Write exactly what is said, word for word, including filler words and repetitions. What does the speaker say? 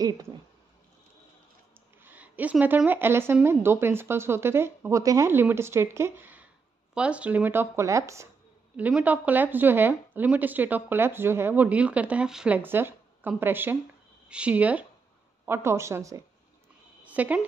Eight में। इस method में L S M में दो प्रिंसिपल्स होते थे होते हैं लिमिट स्टेट के। First limit of collapse. Limit of collapse जो है, limit state of collapse जो है वो डील करता है flexor, compression, shear और टॉर्शन से। सेकंड।